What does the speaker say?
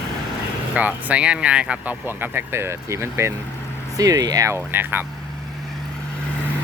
ก็ใช้งานง่ายครับต่อพ่วงกับแทรกเตอร์ที่มันเป็นซีรีส์ L นะครับ